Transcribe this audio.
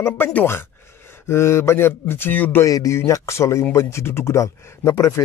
Bañ di wax, bañ a ci yu doyee di yu ñàkk solo yu mu bañ ci di dugg daal na préfet.